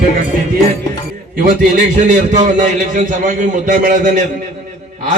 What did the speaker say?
ಬೇಕಾಗ್ತೈತಿ. ಇವತ್ತು ಎಲೆಕ್ಷನ್ ಇರ್ತಾವ, ನಾ ಎಲೆಕ್ಷನ್ ಸಲುವಾಗಿ ಮುದ್ದ ಮೇಳದಾನೆ.